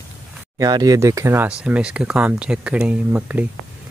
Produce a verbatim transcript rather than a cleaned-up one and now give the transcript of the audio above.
यार ये देखें रास्ते में इसके काम चेक करें, ये मकड़ी।